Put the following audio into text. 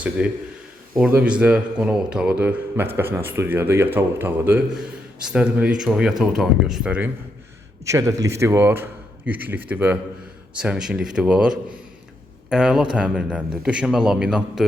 Orada bizdə qonaq otağıdır, mətbəxlə studiyadır, yataq otağıdır. İstərdim elə ilk olaraq yataq otağını göstərim. 2 ədəd lifti var, yük lifti və sərnişin lifti var. Əla təmirləndir. Döşəmə laminatdır.